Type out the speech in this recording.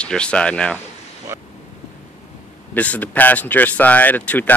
Passenger side now. This is the passenger side of